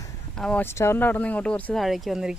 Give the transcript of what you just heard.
ആ വാച്ച് ടവറിന്റെ അവിടെ നിന്ന് ഇങ്ങോട്ട് കുറച്ച് താഴേക്ക് വന്നിരിക്കും.